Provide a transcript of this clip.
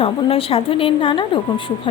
সমন্বয় সাধনের নানা রকম সুফল।